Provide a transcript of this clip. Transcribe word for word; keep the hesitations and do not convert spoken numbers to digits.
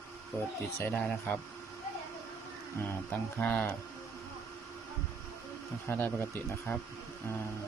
เปิดติดใช้ได้นะครับ อ่า ตั้งค่า ตั้งค่าได้ปกตินะครับ อ่า